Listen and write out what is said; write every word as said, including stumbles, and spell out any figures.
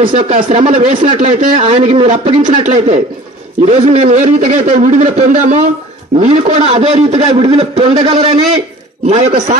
యొక్క శ్రమలు వేసినట్లయితే, ఆయనకి మీరు అప్పగించినట్లయితే, ఈరోజు మేము ఏ రీతిగా అయితే విడుదల పొందామో మీరు కూడా అదే రీతిగా విడుదల పొందగలరని మా యొక్క.